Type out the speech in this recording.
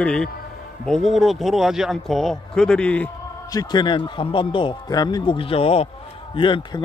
모국으로 돌아가지 않고 그들이 지켜낸 한반도 대한민국이죠. 유엔 평화.